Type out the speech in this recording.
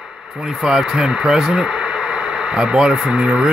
2510 President. I bought it from the